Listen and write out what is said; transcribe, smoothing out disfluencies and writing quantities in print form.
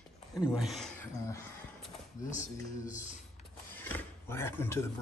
Anyway, this is what happened to the